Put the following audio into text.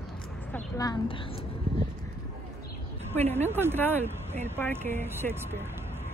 Esta planta. Bueno, no he encontrado el parque Shakespeare.